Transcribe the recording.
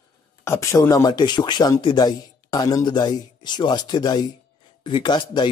આપ સૌના માટે સુખ શાંતિદાયી, આનંદદાયી, સ્વાસ્થ્યદાયી, વિકાસદાયી.